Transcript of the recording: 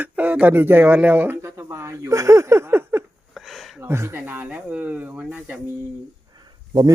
ตอนนี้ใจอ่อนแล้ว มันก็สบายอยู่ แต่ว่าเราพิจารณาแล้ว เออ มันน่าจะมี บ่มี